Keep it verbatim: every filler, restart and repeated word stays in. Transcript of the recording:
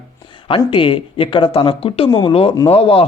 అంటే ఇక్కడ తన కుటుంబంలో నోవాహు.